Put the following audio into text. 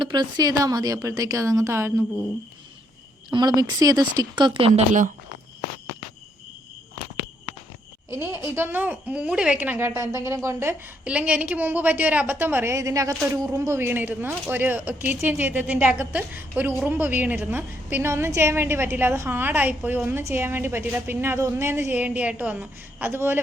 Press ചെയ്താൽ മതി, അപ്പോഴത്തേക്ക് അതങ്ങ് താഴ്ന്നു പോവും. നമ്മൾ മിക്സ് ചെയ്ത സ്റ്റിക്കൊക്കെ ഉണ്ടല്ലോ. ഇനി ഇതൊന്ന് മൂടി വെക്കണം കേട്ടോ എന്തെങ്കിലും കൊണ്ട്. ഇല്ലെങ്കിൽ എനിക്ക് മുമ്പ് പറ്റിയ ഒരു അബദ്ധം പറയാം. ഇതിന്റെ അകത്തൊരു ഉറുമ്പ് വീണിരുന്നു. ഒരു കീ ചെയിൻ ചെയ്തതിന്റെ അകത്ത് ഒരു ഉറുമ്പ് വീണിരുന്നു. പിന്നെ ഒന്നും ചെയ്യാൻ വേണ്ടി പറ്റില്ല, അത് ഹാർഡായിപ്പോയി, ഒന്നും ചെയ്യാൻ വേണ്ടി പറ്റില്ല. പിന്നെ അത് ഒന്നേന്ന് ചെയ്യേണ്ടിയായിട്ട് വന്നു. അതുപോലെ.